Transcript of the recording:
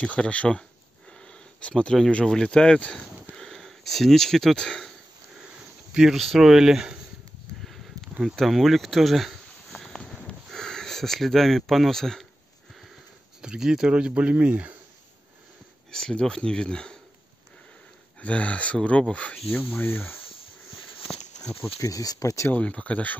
Хорошо. Смотрю, они уже вылетают. Синички тут пир устроили. Вон там улик тоже со следами поноса. Другие-то вроде более-менее. И следов не видно. Да, сугробов, ё-моё. А попеть вспотел мне, пока дошел.